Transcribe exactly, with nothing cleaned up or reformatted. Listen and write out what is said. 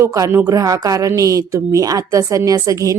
लोकानुग्रहाकारणे तुम्ही आता संन्यास घेणे.